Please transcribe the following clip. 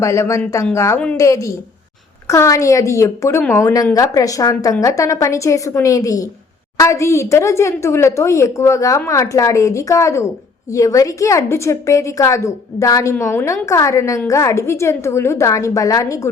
బలవంతంగా ఉండేది. కానీ అది ఎప్పుడు మౌనంగా, ప్రశాంతంగా తన పని చేసుకునేది. అది ఇతర జంతువులతో ఎక్కువగా మాట్లాడేది కాదు. ఎవరికీ అడ్డు చెప్పేది కాదు. దాని మౌనం కారణంగా అడవి జంతువులు దాని బలాన్ని.